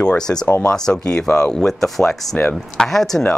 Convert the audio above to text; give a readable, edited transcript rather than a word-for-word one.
Endorses Omas Ogiva with the flex nib. I had to know.